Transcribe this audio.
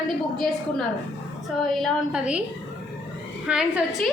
మంది బుక్ చేసుకున్నారు. సో ఇలా ఉంటుంది. హ్యాండ్స్ వచ్చి.